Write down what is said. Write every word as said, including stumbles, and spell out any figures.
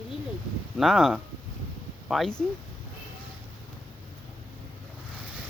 না পাইছি।